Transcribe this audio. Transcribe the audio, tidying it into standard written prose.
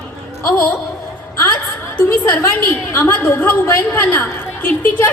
अहो, आज तुम्ही सर्वांनी आम्हा दोघा उभयंतांना कीर्तीच्या.